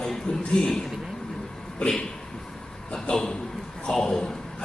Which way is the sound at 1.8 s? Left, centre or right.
Centre.